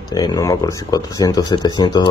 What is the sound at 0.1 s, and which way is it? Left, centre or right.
Speech, centre.